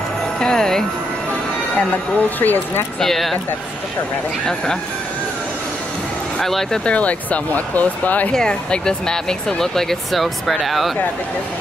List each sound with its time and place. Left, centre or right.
0.4 s music: centre
1.8 s speech: left
3.0 s speech: centre
6.4 s speech: centre
6.9 s speech: left
8.3 s speech: centre